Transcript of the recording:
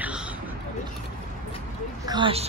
Gosh.